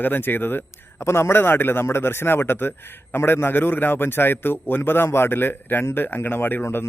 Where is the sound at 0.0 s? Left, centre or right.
Left.